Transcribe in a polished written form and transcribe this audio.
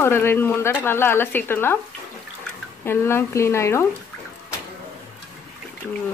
ஒரு 2-3 தடவை நல்லா அலசிட்டோன்னா எல்லாம் க்ளீன் ஆகிடும்.